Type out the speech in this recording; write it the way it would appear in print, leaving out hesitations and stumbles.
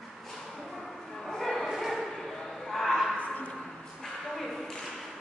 Over here, over here. Ah. Go here.